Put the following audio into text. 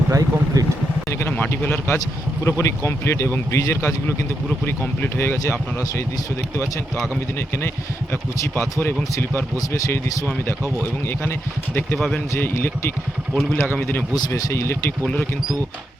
প্রায় কমপ্লিট। এখানে মাটি ফেলার কাজ পুরোপুরি কমপ্লিট এবং ব্রিজের কাজগুলো কিন্তু পুরোপুরি কমপ্লিট হয়ে গেছে। আপনারা সেই দৃশ্য দেখতে পাচ্ছেন। তো আগামী দিনে এখানে কুচি পাথর এবং স্লিপার বসবে, সেই দৃশ্য আমি দেখাবো। এবং এখানে দেখতে পাবেন যে ইলেকট্রিক পোলগুলি আগামী দিনে বসবে, সেই ইলেকট্রিক পোলেরও কিন্তু